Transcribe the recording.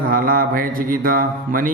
झाला भयचकित. मनी.